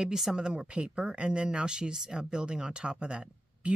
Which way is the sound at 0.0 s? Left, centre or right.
Centre.